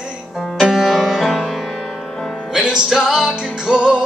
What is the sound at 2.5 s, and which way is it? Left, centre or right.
Music, centre.